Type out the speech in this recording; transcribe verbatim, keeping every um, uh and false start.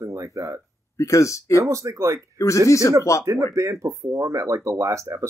Like that. Because it, I almost think like it was a decent didn't, didn't a, didn't plot point. a band perform at like the last episode?